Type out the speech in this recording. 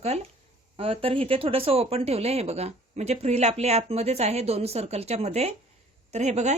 तर इथे थोडंसं ओपन ठेवलं आहे, हे बघा, म्हणजे फ्रील आपले आतमध्येच आहे दोन सर्कलच्या मध्ये. तर हे बघा.